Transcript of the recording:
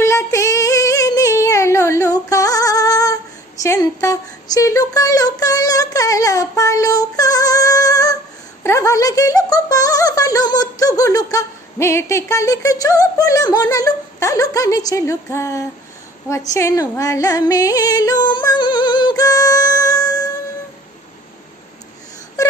తేనియలొలుక చెంత చిలుకలు కలకల పలుక రవల గిలుకు పావలు ముత్తుగులుక మేటి కలికి చూపుల మొనలు తలుకని చిలుక వచ్చెను అలమేలు మంగ.